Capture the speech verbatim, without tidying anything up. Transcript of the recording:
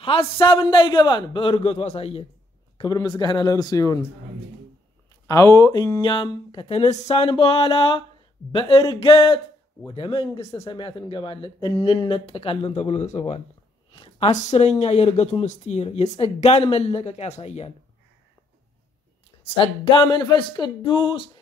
ሐሳብ እንዳይገባን በእርገቱ አሳየን። ክብር ምስጋና ለእርሱ ይሁን። አዎ እኛም ከተነሳን በኋላ በእርገት ወደ መንግሥተ ሰማያት እንገባለን፣ እንነጠቃለን ተብሎ ተጽፏል። አስረኛ የእርገቱ ምስጢር የጸጋን መለቀቅ ያሳያል። ጸጋ መንፈስ ቅዱስ።